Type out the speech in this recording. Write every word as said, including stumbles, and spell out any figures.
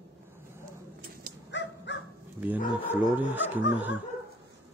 Viviana Flores, ¿quién más?